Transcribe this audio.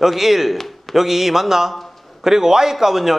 여기 1, 여기 2 맞나? 그리고 y 값은요.